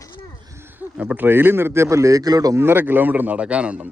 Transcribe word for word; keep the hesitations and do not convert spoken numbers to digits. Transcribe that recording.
അപ്പോൾ ട്രെയിലിൽ നിർത്തിയപ്പോൾ ലേക്കിലോട്ട് ഒന്നര കിലോമീറ്റർ നടക്കാനുണ്ടെന്ന്.